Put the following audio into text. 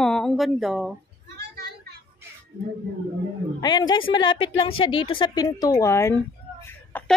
Oh, ang ganda. Ayan guys, malapit lang siya dito sa pintuan. Actually,